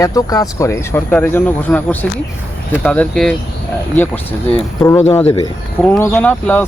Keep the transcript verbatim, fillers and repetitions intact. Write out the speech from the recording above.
এত কাজ করে সরকার এই জন্য ঘোষণা করছে কি যে তাদেরকে আহ, ইয়ে করছে যে প্রণোদনা দেবে, প্রণোদনা প্লাস।